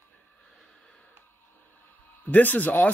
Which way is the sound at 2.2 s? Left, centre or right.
Left.